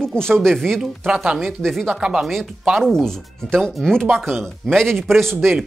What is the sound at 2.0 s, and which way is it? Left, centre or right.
Speech, centre.